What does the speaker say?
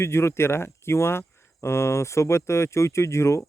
013 किंवा सोबत 24 24 0.